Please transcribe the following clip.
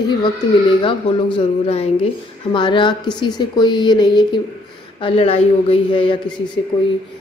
ही वक्त मिलेगा वो लोग ज़रूर आएंगे। हमारा किसी से कोई ये नहीं है कि लड़ाई हो गई है या किसी से कोई।